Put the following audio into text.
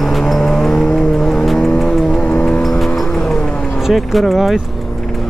Check करो guys.